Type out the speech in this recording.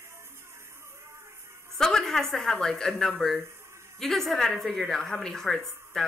Someone has to have, like, a number. You guys have had it figured out how many hearts that